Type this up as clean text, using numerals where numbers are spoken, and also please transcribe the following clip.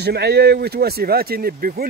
Ljemɛiyya yiwi-t wasif, hatin ibbi.